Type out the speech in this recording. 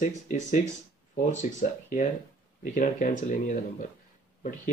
6 is 6, 4 6 are. Here we cannot cancel any other number, but here.